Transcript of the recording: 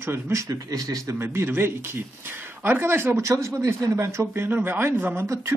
Çözmüştük eşleştirme 1 ve 2. Arkadaşlar bu çalışma defterini ben çok beğeniyorum ve aynı zamanda tüm